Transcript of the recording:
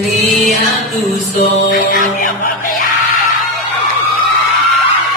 Ang puso.